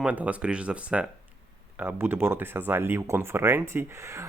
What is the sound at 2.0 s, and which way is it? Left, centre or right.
Speech, right.